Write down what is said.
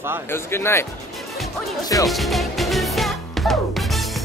It was a good night. Chill.